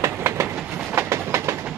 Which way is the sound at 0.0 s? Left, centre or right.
Right.